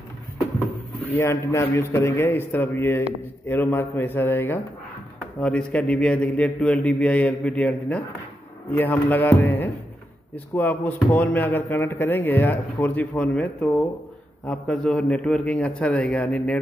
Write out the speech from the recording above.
ये एंटीना आप यूज़ करेंगे, इस तरफ ये एरो मार्क में ऐसा रहेगा। और इसका DBI देख लीजिए, 12 dBi LPT antenna ये हम लगा रहे हैं। इसको आप उस फ़ोन में अगर कनेक्ट करेंगे या 4G phone में तो आपका जो नेटवर्किंग अच्छा रहेगा, यानी नेट।